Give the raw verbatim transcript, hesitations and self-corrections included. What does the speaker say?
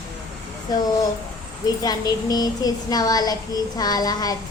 So వీటన్నిటిని చేసిన వాళ్ళకి చాలా హ్యాట్స్.